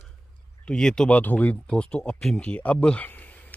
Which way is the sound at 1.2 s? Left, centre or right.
Centre.